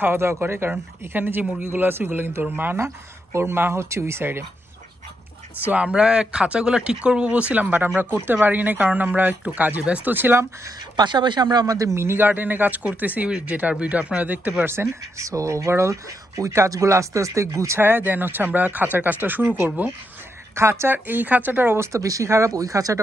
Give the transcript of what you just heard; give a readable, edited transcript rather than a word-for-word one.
খাওয়া দাওয়া করে, কারণ এখানে যে মুরগিগুলো আছে ওইগুলো কিন্তু ওর মা না, ওর মা হচ্ছে ওই সাইডে। সো আমরা খাঁচাগুলো ঠিক করবো বলছিলাম, বাট আমরা করতে পারি না, কারণ আমরা একটু কাজে ব্যস্ত ছিলাম। পাশাপাশি আমরা আমাদের মিনি গার্ডেনে কাজ করতেছি, যেটার ভিডিও আপনারা দেখতে পারছেন। সো ওভারঅল ওই কাজগুলো আস্তে আস্তে গুছায় দেন হচ্ছে আমরা খাঁচার কাজটা শুরু করব। এই খাঁচাটার অবস্থা বেশি খারাপ, ওই খাঁচাটা।